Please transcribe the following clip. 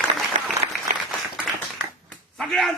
सगळ्या.